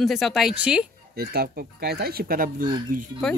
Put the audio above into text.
Não sei se é o Tahiti. Ele tá por causa do Tahiti, por causa do